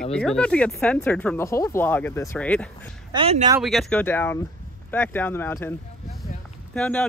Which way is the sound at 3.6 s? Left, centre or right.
Centre.